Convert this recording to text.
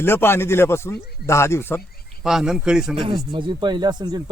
पहिलं पाणी दिल्यापासून 10 दिवसात पानं कळी संगत दिसते. म्हणजे पहिल्या संजन.